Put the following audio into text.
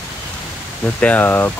នៅផ្ទះ។